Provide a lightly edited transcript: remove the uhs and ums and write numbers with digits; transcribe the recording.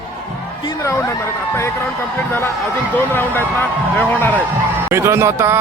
तीन राऊंड होणार आहेत. आता एक राऊंड कंप्लीट झाला, अजून दोन राऊंड आहेत ना, हे होणार आहेत. मित्रांनो, आता.